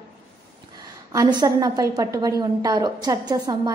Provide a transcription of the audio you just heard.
అనుసరణపై పట్టుబడి ఉంటారు. చర్చ.